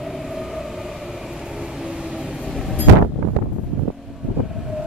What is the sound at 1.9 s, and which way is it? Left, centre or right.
Vehicle, right.